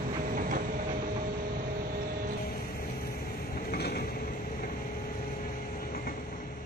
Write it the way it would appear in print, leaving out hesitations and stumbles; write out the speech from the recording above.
(no speech)